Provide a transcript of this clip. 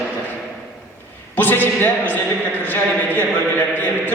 Bu seçimde özellikle Kırcaali ve diğer bölgeler, diğer